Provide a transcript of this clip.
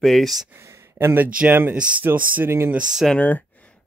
base, and the gem is still sitting in the center.